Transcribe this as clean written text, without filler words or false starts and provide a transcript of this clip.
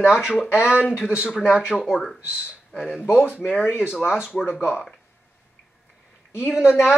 Natural and to the supernatural orders. And in both, Mary is the last word of God. Even the